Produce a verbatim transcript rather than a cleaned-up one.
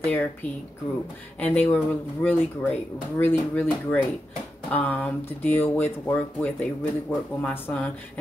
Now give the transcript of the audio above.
Therapy group, and they were really great, really, really great um, to deal with, work with. They really worked with my son.